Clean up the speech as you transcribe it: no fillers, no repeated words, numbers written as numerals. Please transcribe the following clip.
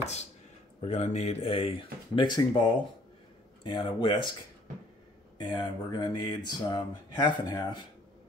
We're going to need a mixing bowl and a whisk, and we're going to need some half and half.